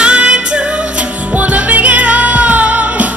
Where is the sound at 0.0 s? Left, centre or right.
Right.